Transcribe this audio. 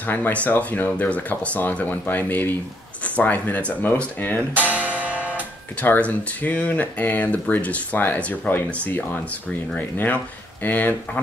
Timed myself, you know, there was a couple songs that went by maybe 5 minutes at most, and guitar is in tune and the bridge is flat, as you're probably going to see on screen right now. And